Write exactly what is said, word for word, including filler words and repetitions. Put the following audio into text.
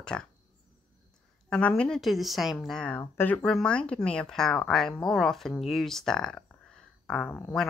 And I'm gonna do the same now, but it reminded me of how I more often use that, um, when